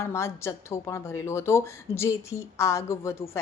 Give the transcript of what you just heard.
જથ્થો પણ ભરેલો હતો, જેથી આગ વધુ ફેલાઈ.